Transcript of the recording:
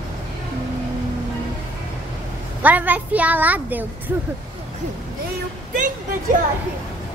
Agora vai enfiar lá dentro. Meio tem de aqui.